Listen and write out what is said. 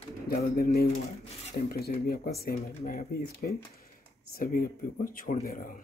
ज़्यादा देर नहीं हुआ है, टेम्परेचर भी आपका सेम है। मैं अभी इसमें सभी गप्पियों को छोड़ दे रहा हूँ।